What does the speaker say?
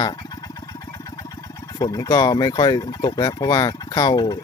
ฝนก็ไม่ค่อยตกแล้ว เพราะว่าข้าว